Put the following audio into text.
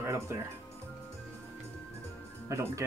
Right up there. I don't get.